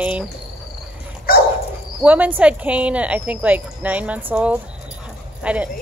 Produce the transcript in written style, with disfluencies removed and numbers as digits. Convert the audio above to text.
Woman said cane, I think like 9 months old. I didn't.